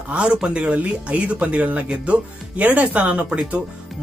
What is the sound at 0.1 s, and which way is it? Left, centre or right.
Speech, right.